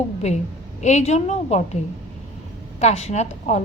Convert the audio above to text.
ভুগবে এই জন্যও বটে। কাশীনাথ।